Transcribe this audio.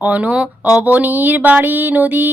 অবনীর বাড়ি নদী।